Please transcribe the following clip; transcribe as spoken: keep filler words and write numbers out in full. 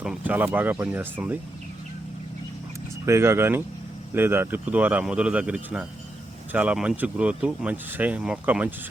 చాలా బాగా పనిచేస్తుంది. స్ప్రేగా కానీ లేదా డ్రిప్ ద్వారా మొదలు దగ్గర ఇచ్చిన చాలా మంచి గ్రోత్, మంచి షై మొక్క మంచి.